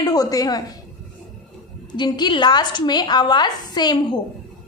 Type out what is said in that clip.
होते हैं, जिनकी लास्ट में आवाज़ सेम हो।